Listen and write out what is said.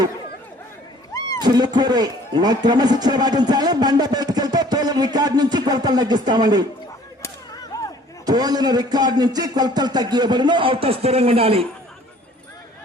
చిలుకూరి నా క్రమశిక్షణ పాటించాలి. బండ బయటకెళ్తే తోలిన రికార్డు నుంచి కొలతలు తగ్గిస్తామండి. తోలిన రికార్డు నుంచి కొలతలు తగ్గియబడును. అవుటర్స్ దూరంగా ఉండాలి.